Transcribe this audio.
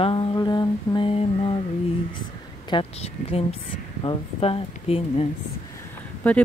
Garland memories, catch glimpse of happiness. But.